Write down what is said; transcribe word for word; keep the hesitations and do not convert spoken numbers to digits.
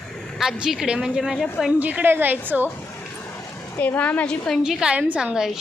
आजीकडे म्हणजे माझ्या पणजीकडे जायचो तेव्हा माझी पणजी कायम सांगायची.